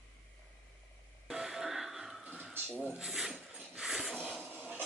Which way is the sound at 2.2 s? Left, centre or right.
Right.